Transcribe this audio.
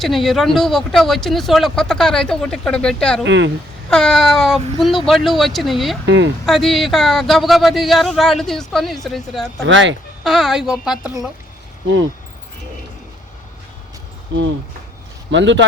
వచ్చినాయి రెండు, ఒకటే వచ్చింది. సోళ్ళ కొత్త కారు అయితే ఒకటి ఇక్కడ పెట్టారు. ముందు బళ్ళు వచ్చినాయి. అది ఇక గబగబా దిగారు, రాళ్ళు తీసుకొని ఇసిరిసిరేస్తారు. రాయ్. అయ్యో పత్రలు. మందు.